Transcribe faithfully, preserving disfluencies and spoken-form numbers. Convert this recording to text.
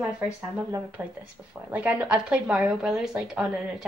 My first time. I've never played this before. Like, I know I've played Mario Brothers like on a Nintendo.